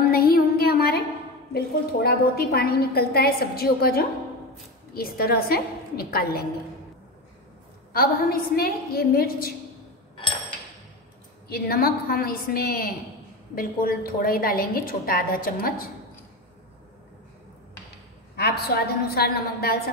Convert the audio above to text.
नहीं होंगे हमारे, बिल्कुल थोड़ा बहुत ही पानी निकलता है सब्जियों का, जो इस तरह से निकाल लेंगे। अब हम इसमें ये मिर्च, ये नमक हम इसमें बिल्कुल थोड़ा ही डालेंगे, छोटा आधा चम्मच। आप स्वाद अनुसार नमक डाल सकते।